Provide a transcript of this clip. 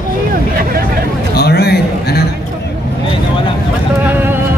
Alright. Ano?